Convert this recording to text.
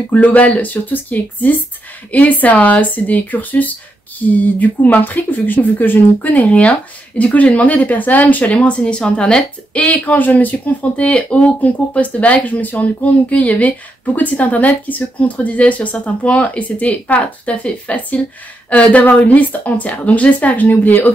Global sur tout ce qui existe et c'est des cursus qui du coup m'intriguent vu que je n'y connais rien. Et du coup j'ai demandé à des personnes, je suis allée me renseigner sur internet et quand je me suis confrontée au concours post-bac, je me suis rendu compte qu'il y avait beaucoup de sites internet qui se contredisaient sur certains points et c'était pas tout à fait facile d'avoir une liste entière. Donc j'espère que je n'ai oublié aucun.